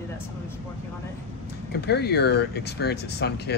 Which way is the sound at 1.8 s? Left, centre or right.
Left.